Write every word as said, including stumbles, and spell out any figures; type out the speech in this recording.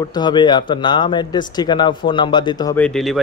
করতে হবে, আপনার নাম, অ্যাড্রেস, ঠিকানা, ফোন নাম্বার দিতে হবে, ডেলিভারি।